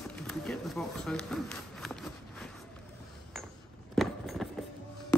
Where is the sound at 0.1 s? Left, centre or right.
Centre.